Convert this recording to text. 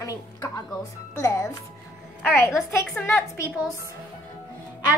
I mean, goggles, gloves. All right, let's take some nuts, peoples. As